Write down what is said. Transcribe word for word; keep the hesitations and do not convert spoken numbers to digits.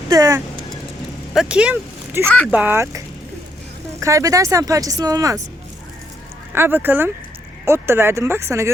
De. Bakayım, düştü bak. Kaybedersen parçasını olmaz. Al bakalım. Ot da verdim bak sana.